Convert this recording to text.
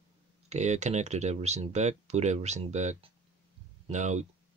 Okay, I connected everything back, put everything back. Now.